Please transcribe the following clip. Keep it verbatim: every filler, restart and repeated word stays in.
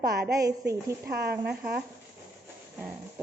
ฝาได้สี่ทิศทางนะคะ อ่า